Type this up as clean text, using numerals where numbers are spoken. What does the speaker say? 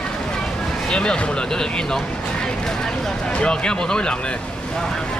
今天没有什么人，有点硬哦。有啊，今天无啥物人呢。